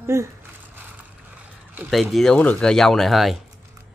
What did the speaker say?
Tiền chỉ uống được dâu này thôi.